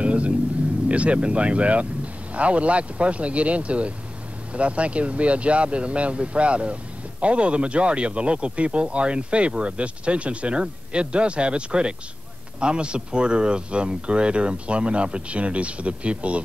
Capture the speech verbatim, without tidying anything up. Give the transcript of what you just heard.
And it's helping things out. I would like to personally get into it because I think it would be a job that a man would be proud of. Although the majority of the local people are in favor of this detention center, it does have its critics. I'm a supporter of um, greater employment opportunities for the people of